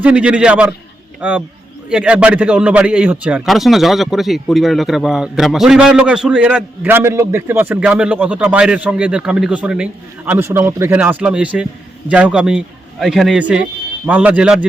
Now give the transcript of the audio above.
নিজে নিজে আবার এক বাড়ি থেকে অন্য বাড়ি, এই হচ্ছে আর কি। কারোর সঙ্গে যোগাযোগ করেছি পরিবারের লোকেরা বা গ্রামবাসী? পরিবারের লোকের শুনুন, এরা গ্রামের লোক দেখতে পাচ্ছেন, গ্রামের লোক অতটা বাইরের সঙ্গে এদের কমিউনিকেশনে নেই। আমি শোনামাত্র এখানে আসলাম, এসে যাই হোক আমি এখানে এসে মালদা জেলার।